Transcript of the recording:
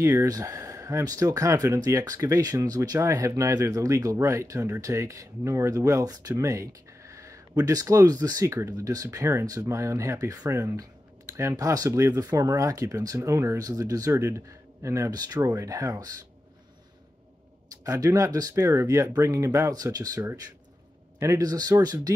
Years, I am still confident the excavations which I have neither the legal right to undertake nor the wealth to make would disclose the secret of the disappearance of my unhappy friend, and possibly of the former occupants and owners of the deserted and now destroyed house. I do not despair of yet bringing about such a search, and it is a source of